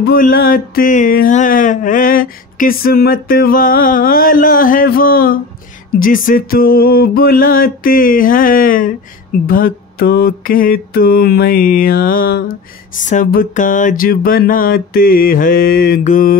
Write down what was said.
बुलाते हैं, किस्मत वाला है वो जिसे तू बुलाती है। भक्तों के तू मैया सब काज बनाते हैं।